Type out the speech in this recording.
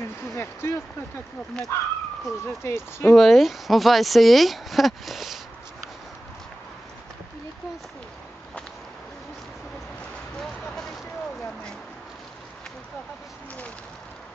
Une couverture peut-être pour mettre, pour jeter dessus. Oui, on va essayer. Il est coincé.